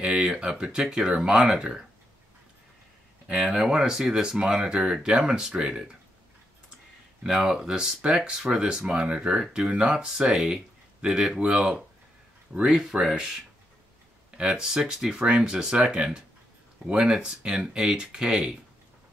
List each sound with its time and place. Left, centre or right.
0.2 s speech: centre
3.3 s speech: centre
7.2 s speech: centre
10.3 s a sound: right
11.1 s speech: centre
14.3 s speech: centre